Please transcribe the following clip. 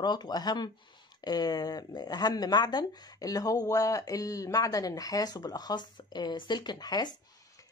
واهم معدن اللي هو المعدن النحاس، وبالأخص سلك النحاس.